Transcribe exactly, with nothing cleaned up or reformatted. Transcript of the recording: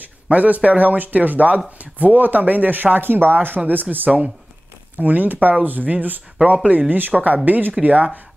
Mas eu espero realmente ter ajudado. Vou também deixar aqui embaixo na descrição um link para os vídeos, para uma playlist que eu acabei de criar.